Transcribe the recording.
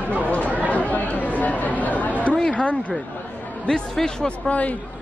300. This fish was probably